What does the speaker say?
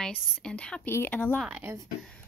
Nice and happy and alive.